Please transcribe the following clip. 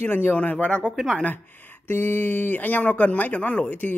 Là nhiều này và đang có khuyến mại này. Thì anh em nào cần máy chẩn đoán lỗi thì.